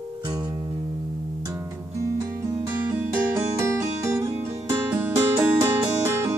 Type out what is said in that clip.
(no speech)